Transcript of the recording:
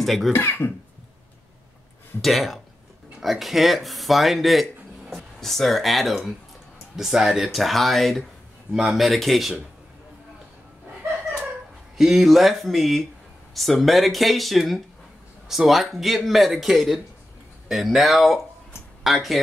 Stay groovy. Damn. I can't find it. Sir Adam decided to hide my medication. He left me some medication so I can get medicated, and now I can't.